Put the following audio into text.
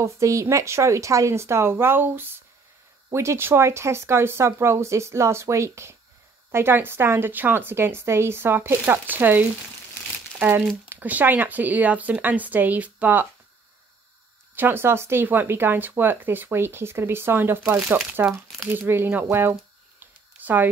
Of the Metro Italian style rolls. We did try Tesco sub rolls this last week. They don't stand a chance against these, so I picked up two. Because Shane absolutely loves them, and Steve, but chances are Steve won't be going to work this week. He's going to be signed off by the doctor because he's really not well. So